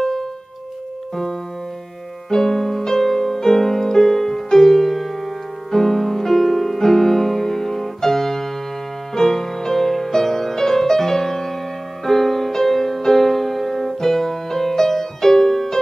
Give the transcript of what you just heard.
(no speech)